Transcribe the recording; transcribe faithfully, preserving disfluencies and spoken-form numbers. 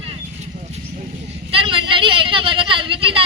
तर मंडळी, ऐका बरं का, विटी.